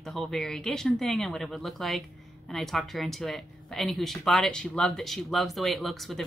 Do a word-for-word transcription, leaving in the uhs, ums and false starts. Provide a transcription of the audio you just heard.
The whole variegation thing and what it would look like, and I talked her into it. But anywho, she bought it. She loved it. She loves the way it looks with the